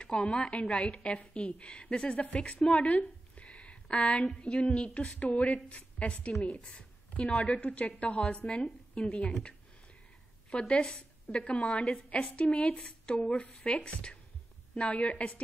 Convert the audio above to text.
Comma and write FE. This is the fixed model, and you need to store its estimates in order to check the Hausman in the end. For this, the command is estimates store fixed. Now your